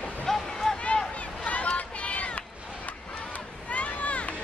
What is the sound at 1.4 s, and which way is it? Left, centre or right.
Run, left.